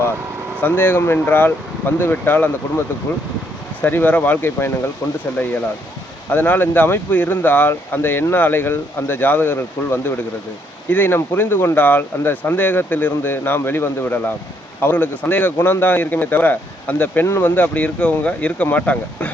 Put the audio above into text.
சந்தேகம் என்றால் வந்துவிட்டால் அந்த குடும்பத்துக்குள் சரிவர வாழ்க்கை பயணங்கள் கொண்டு செல்ல இயலாது. அதனால் இந்த அமைப்பு இருந்தால் அந்த எண்ண அலைகள் அந்த ஜாதகருக்குள் வந்து விடுகிறது. இதை நாம் புரிந்து கொண்டால் அந்த சந்தேகத்திலிருந்து நாம் வெளிவந்து விடலாம். அவர்களுக்கு சந்தேக குணம்தான் இருக்குமே தவிர அந்த பெண் வந்து அப்படி இருக்கவங்க இருக்க மாட்டாங்க.